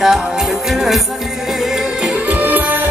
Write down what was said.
เก่าเป็นคือสนิท